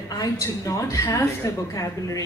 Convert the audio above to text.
I do not have the vocabulary.